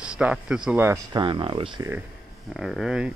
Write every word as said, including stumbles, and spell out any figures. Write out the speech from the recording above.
Stocked as the last time I was here. All right.